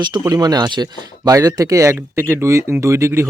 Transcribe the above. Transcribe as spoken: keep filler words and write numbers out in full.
পরিমাণে আছে। বাইরের থেকে এক থেকে দুই দুই ডিগ্রি।